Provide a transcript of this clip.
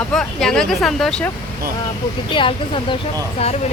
അപ്പോൾ ഞങ്ങൾക്ക് സന്തോഷം, കിട്ടിയ ആൾക്കും സന്തോഷം. സാറ്.